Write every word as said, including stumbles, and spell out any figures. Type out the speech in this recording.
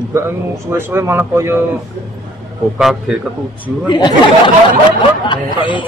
Juga suwe-suwe malah koyo Hokage ketujuh kan. Ora.